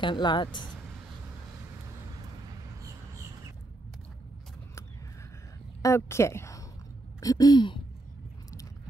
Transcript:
Lot. Okay.